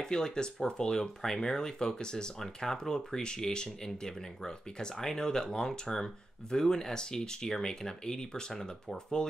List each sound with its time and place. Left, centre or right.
0.0 s speech: centre